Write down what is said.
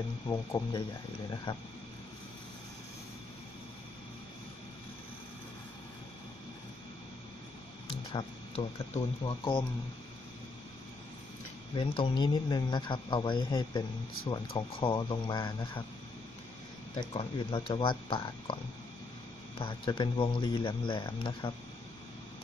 วงกลมใหญ่ๆเลยนะครับ ครับตัวการ์ตูนหัวกลม เว้นตรงนี้นิดนึงนะครับเอาไว้ให้เป็นส่วนของคอลงมานะครับ แต่ก่อนอื่นเราจะวาดปากก่อน ปากจะเป็นวงรีแหลมๆนะครับ